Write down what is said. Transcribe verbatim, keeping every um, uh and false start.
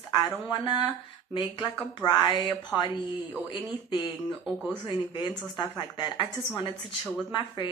I don't wanna make like a braai, a party or anything, or go to an event or stuff like that. I just wanted to chill with my friends.